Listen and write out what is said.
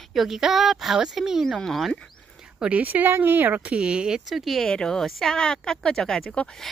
여기가 바우새미 농원. 우리 신랑이 이렇게 예쪽이에로 싹 깎아줘 가지고.